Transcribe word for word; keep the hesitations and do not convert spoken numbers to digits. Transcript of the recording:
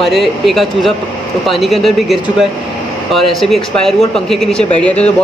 हमारे एक आध चूज़ा पानी के अंदर भी गिर चुका है और ऐसे भी एक्सपायर हुआ और पंखे के नीचे बैठ गए थे तो।